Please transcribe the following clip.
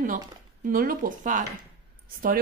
No, non lo può fare. Storia.